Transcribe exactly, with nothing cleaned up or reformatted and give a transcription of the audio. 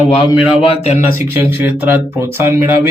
Wow मिळावा, त्यांना शिक्षण क्षेत्रात प्रोत्साहन मिळावे.